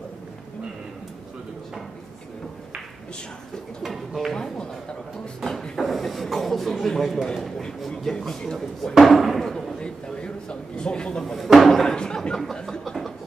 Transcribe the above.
迷子になったらどうする？高速で毎回逆走。まで行ったら許さん。そんな感じ。